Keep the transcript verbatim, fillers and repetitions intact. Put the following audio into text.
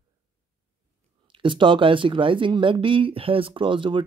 Stochastic rising M A C D has crossed over.